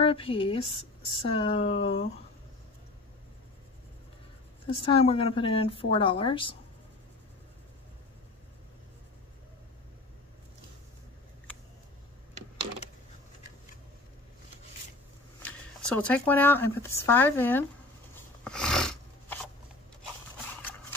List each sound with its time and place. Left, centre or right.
0.0 s a woman's voice: centre
4.6 s a woman's voice: centre
15.4 s speech: centre
18.4 s a sound: centre